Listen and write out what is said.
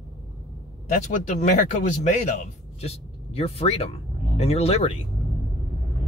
That's what America was made of. Just your freedom and your liberty.